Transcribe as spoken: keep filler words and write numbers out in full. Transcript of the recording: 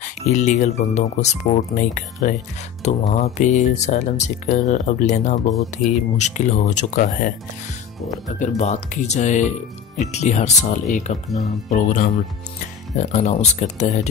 Illegal बंदों को support नहीं कर रहे, तो वहाँ पे असाइलम सीकर अब लेना बहुत ही मुश्किल हो चुका है। और अगर बात की जाए, इटली हर साल एक अपना प्रोग्राम अनाउंस करता है।